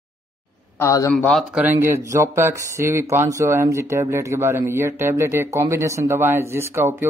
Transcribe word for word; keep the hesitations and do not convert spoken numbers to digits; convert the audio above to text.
आज हम बात करेंगे जोपेक्स सीवी पाँच सौ M G tablet के बारे में। यह टैबलेट एक कॉम्बिनेशन दवा है जिसका उपयोग।